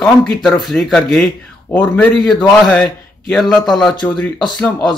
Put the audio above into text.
काम की तरफ लेकर गए। और मेरी ये दुआ है कि अल्लाह ताला चौधरी असलम।